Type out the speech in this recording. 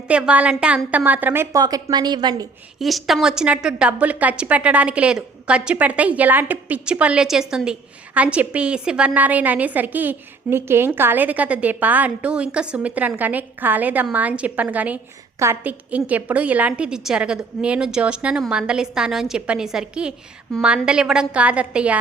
ఇవ్వాలంటే అంత మాత్రమే పాకెట్ మనీ ఇవ్వండి. ఇష్టం వచ్చినట్టు డబ్బులు ఖర్చు పెట్టడానికి లేదు. ఖర్చు పెడితే ఎలాంటి పిచ్చి పనులే చేస్తుంది అని చెప్పి శివనారాయణ అనేసరికి నీకేం కాలేదు కదా దీప అంటూ ఇంకా సుమిత్ర అనగానే కాలేదమ్మా అని చెప్పాను. కానీ కార్తీక్ ఇంకెప్పుడు ఇలాంటిది జరగదు, నేను జ్యోత్స్నను మందలిస్తాను అని చెప్పనేసరికి మందలివ్వడం కాదత్తయ్య.